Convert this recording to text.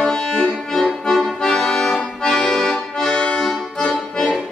(no speech)